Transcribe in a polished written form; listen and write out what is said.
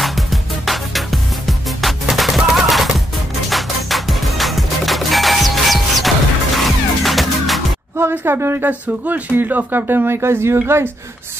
Wow guys, Captain America is so cool. Shield of Captain America is here guys.